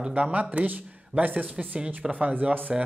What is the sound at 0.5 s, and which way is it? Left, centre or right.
Speech, right.